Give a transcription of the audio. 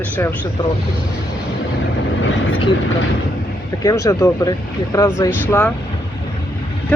Дешевше трохи. Скидка. Таке вже добре. Якраз зайшла.